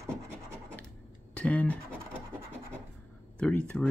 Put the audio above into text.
10, 33.